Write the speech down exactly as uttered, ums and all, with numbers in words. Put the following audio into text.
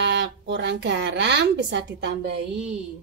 Kurang garam bisa ditambahi.